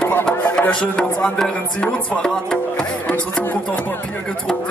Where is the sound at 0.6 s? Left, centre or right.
Centre.